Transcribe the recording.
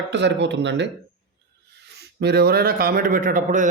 Correct సరిపోతుందండి. మీరు ఎవరైనా కామెంట్ పెట్టేటప్పుడు.